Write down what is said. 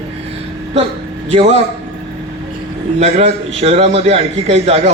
तर जेव्हा नगरात शहरामध्ये आणखी काही जागा.